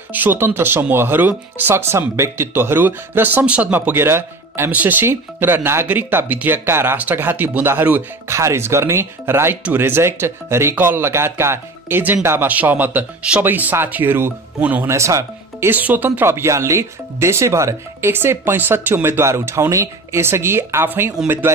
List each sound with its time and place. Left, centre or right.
0.1 s speech: right
3.9 s a man's voice: right
4.6 s speech: right
8.3 s speech: right
14.9 s speech: right
15.7 s speech: right
18.1 s speech: right